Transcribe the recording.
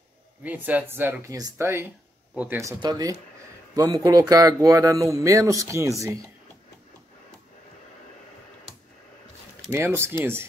27015 tá aí, potência tá ali. Vamos colocar agora no menos 15. Menos 15.